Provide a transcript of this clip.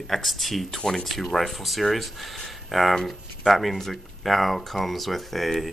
XT22 rifle series. That means it now comes with a